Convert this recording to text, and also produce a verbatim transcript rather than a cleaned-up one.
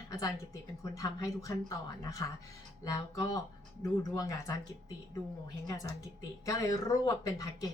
อาจารย์กิติเป็นคนทำให้ทุกขั้นตอนนะคะ แล้วก็ดูดวงกับอาจารย์กิติ ดูโหงวเฮ้งกับอาจารย์กิติ ก็เลยรวบเป็นแพ็กเกจ